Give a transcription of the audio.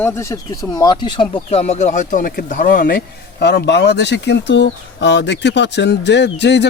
বাংলাদেশের কিছু মাটি সম্পর্কে আমাদের হয়তো অনেকের ধারণা নেই, কারণ বাংলাদেশে কিন্তু দেখতে পাচ্ছেন যে যেই।